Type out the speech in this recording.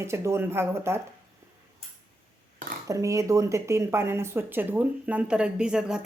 याचे दोन भाग होतात. तर मी हे 2 ते 3 पाण्यानं स्वच्छ धुवून नंतर भिजत घातले.